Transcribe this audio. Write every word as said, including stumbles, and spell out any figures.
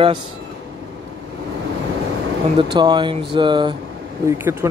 And the times uh, we get.